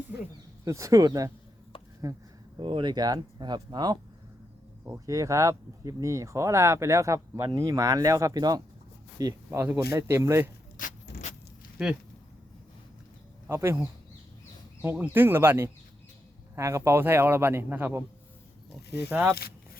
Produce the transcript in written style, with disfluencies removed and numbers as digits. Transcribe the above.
สุดๆ นะ โอ้ ได้การนะครับ เอา โอเคครับ คลิปนี้ขอลาไปแล้วครับ วันนี้หมานแล้วครับพี่น้อง พี่ บ่าวสกลได้เต็มเลย พี่ เอาไปหกตึ้งละบัดนี้ หากระเป๋าใส่เอาละบัดนี้นะครับผม โอเคครับ